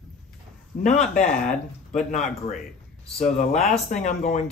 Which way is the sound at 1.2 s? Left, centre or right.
Left.